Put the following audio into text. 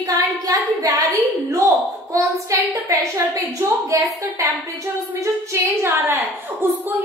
कारण क्या कि very low constant pressure पे जो गैस का टेम्परेचर उसमें जो चेंज आ रहा है उसको।